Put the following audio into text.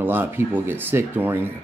A lot of people get sick during